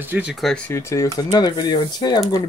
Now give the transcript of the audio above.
GG Collects here today with another video, and today I'm going to